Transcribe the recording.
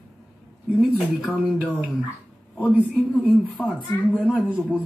You need to be calming down. All this, even in fact, you were not even supposed.